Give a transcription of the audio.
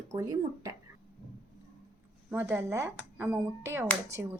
கோழி முட்டை. முதல்ல நம்ம முட்டையை உடச்சி.